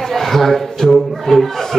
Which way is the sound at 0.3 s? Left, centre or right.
Centre.